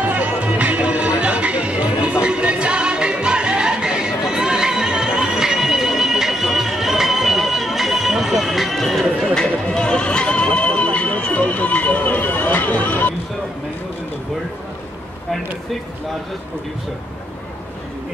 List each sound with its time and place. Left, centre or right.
0.0 s music: right; by 9.3 s centre
9.5 s neigh: centre